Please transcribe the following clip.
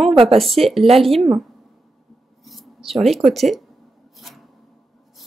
On va passer la lime sur les côtés.